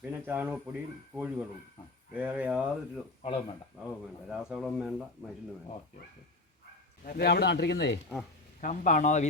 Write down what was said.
പിന്നെ ചാണകപ്പൊടിയും കോഴിവളവും. വേറെ യാതൊരു വളവും വേണ്ട. വളവും വേണ്ട, രാസവളം വേണ്ട, മരുന്ന് വേണ്ട. ഓക്കെ. ഇത് അവിടെ നട്ടിരിക്കുന്നതേ കമ്പാണോ?